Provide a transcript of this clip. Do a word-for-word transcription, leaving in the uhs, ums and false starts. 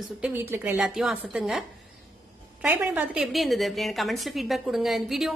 சுட்டு வீட்டில் இருக்கிற எல்லாத்தையும் அசத்துங்க. ட்ரை பண்ணி பார்த்துட்டு எப்படி இருந்தது அப்படின்னு எனக்கு கமெண்ட்ஸ்ல ஃபீட்பேக் கொடுங்க. இந்த வீடியோ.